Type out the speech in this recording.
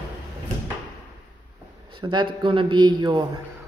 So that's gonna be your